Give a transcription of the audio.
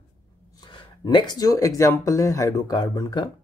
next जो example है hydrocarbon का,